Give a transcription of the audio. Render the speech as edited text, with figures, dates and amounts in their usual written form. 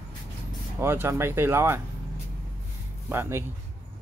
អូ ចន់មិនទេឡោហើយបាទនេះ។